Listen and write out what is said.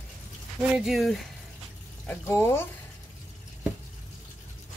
I'm going to do a gold.